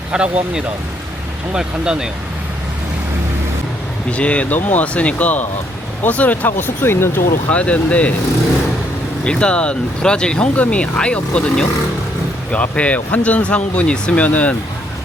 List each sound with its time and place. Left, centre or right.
0.1 s speech: centre
4.1 s speech: left
6.8 s speech: left
7.5 s speech: left
9.2 s speech: centre